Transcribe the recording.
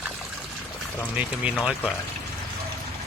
ฝั่งนี้จะมีน้อยกว่า